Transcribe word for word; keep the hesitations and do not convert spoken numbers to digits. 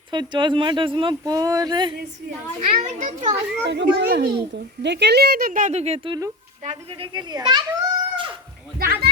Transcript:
তোর চশমা টশমা পরে। আমি তো চশমা বলা হয়নি তো, ডেকে নিয়ে আয় তোর দাদুকে, তুলু। দাদুকে ডেকে নিয়ে। দাদু।